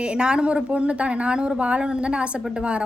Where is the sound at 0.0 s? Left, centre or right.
Right.